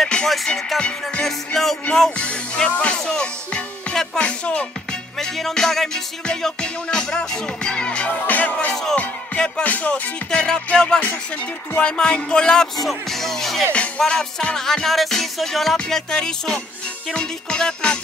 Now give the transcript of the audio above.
Poison y camino en slow mo. ¿Qué pasó? ¿Qué pasó? Me dieron daga invisible, yo quería un abrazo. ¿Qué pasó? ¿Qué pasó? Si te rapeo vas a sentir tu alma en colapso. Shit, what up, son? Anareciso, yo la piel te erizo. Quiero un disco de platino.